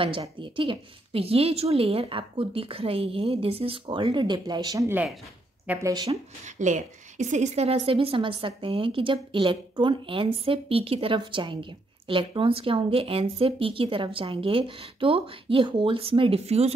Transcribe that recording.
बन जाती है, ठीक है। तो ये जो लेयर आपको दिख रही है this is called depletion layer, depletion layer. इसे इस तरह से भी समझ सकते हैं कि जब इलेक्ट्रॉन एन से पी की तरफ जाएंगे, इलेक्ट्रॉन्स क्या होंगे, एन से पी की तरफ जाएंगे, तो ये होल्स में डिफ्यूज।